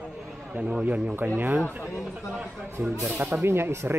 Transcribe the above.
Yan ho yun, yung kanyang silver. Katabi niya is red.